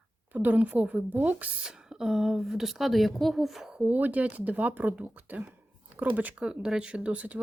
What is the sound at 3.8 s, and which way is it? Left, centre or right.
Speech, right.